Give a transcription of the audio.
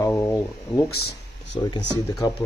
How it all looks. So you can see the coupler.